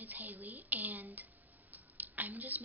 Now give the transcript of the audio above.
Is Haylei, and I'm just